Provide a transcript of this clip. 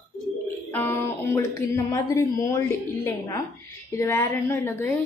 உங்களுக்கு இந்த மாதிரி மோல்டு இல்லைன்னா இது வேற ஒன்றும் இல்லை.